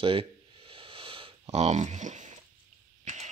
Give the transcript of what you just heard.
Say.